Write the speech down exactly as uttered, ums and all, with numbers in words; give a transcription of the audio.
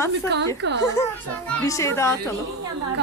Atsak ki? Kanka. Bir şey daha atalım.